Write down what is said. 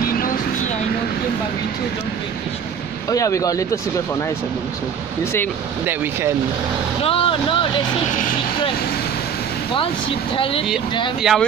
He knows me, I know him, but we two don't break each other. Oh yeah, we got a little secret for 9-7. So you say that we can. No, they say it's a secret. Once you tell it to them, Yeah, we.